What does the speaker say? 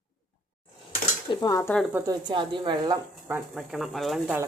ഇപ്പോൾ പാത്രം അടുപ്പത്ത് വെച്ച് ആദ്യം വെള്ളം വെക്കണം. വെള്ളം.